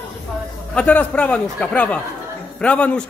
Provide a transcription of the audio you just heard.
A teraz prawa nóżka, prawa. Prawa nóżka.